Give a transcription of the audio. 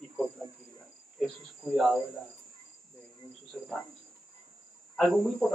Y con tranquilidad. Eso es cuidado de uno de sus hermanos. Algo muy importante.